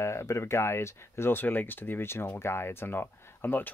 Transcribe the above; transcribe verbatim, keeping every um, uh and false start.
A bit of a guide. There's also links to the original guides. I'm not I'm not.